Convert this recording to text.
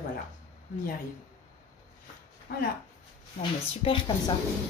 Voilà, on y arrive. Voilà. Bon, bah super comme ça.